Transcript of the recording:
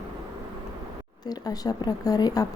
तर अशा प्रकारे.